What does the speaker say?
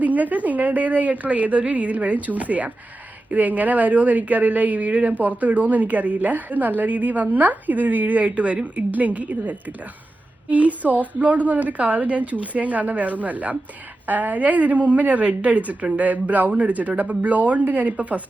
നിങ്ങൾക്ക് നിങ്ങളുടേതായിട്ടുള്ള ഏതൊരു രീതിയിൽ വേണമെങ്കിൽ ചൂസ് ചെയ്യാം. ഇത് എങ്ങനെ വരുമോയെന്ന് എനിക്കറിയില്ല. ഈ വീഡിയോ ഞാൻ പുറത്ത് വിടുമോയെന്ന് എനിക്കറിയില്ല. ഇത് നല്ല രീതിയിൽ വന്നാൽ ഇതൊരു വീഡിയോ ആയിട്ട് വരും, ഇല്ലെങ്കിൽ ഇത് വരത്തില്ല. ഈ സോഫ്റ്റ് ബ്ലോണ്ട് എന്ന് പറഞ്ഞൊരു കളർ ഞാൻ ചൂസ് ചെയ്യാൻ കാരണം വേറൊന്നുമല്ല, ഞാൻ ഇതിന് മുമ്പ് ഞാൻ റെഡ് അടിച്ചിട്ടുണ്ട്, ബ്രൗൺ അടിച്ചിട്ടുണ്ട്. അപ്പോൾ ബ്ലോണ്ട് ഞാനിപ്പോൾ ഫസ്റ്റ്